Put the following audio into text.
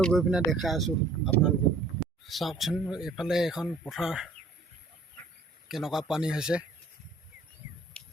গৈ পিনে দেখাই আছোঁ আপোনালোকক। চাওকচোন, এইফালে এখন পথাৰ কেনেকুৱা পানী হৈছে।